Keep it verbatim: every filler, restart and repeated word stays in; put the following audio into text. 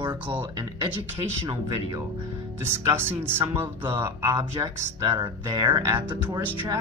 Historical and educational video discussing some of the objects that are there at the tourist trap.